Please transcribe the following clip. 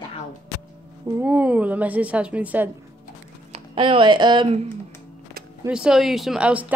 Ooh, the message has been sent. Anyway, let me show you some else.